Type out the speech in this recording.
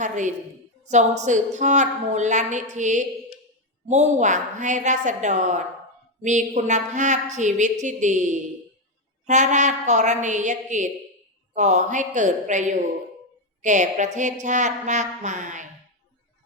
รินทร์ทรงสืบทอดมูลนิธิ มุ่งหวังให้ราษฎรมีคุณภาพชีวิตที่ดี พระราชกรณียกิจก่อให้เกิดประโยชน์แก่ประเทศชาติมากมาย